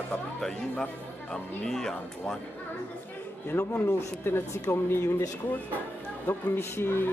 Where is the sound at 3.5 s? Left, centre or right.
Left.